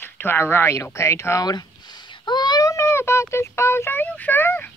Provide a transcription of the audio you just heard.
To our right, okay, Toad? Oh, I don't know about this, Bowser. Are you sure?